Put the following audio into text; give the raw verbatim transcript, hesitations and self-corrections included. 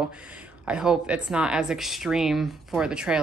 I hope it's not as extreme for the trailer.